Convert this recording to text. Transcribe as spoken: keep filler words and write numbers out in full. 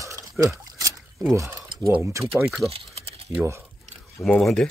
우와, 우와, 엄청 빵이 크다. 이야, 어마어마한데?